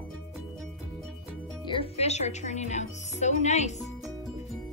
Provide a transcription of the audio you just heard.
Your fish are turning out so nice.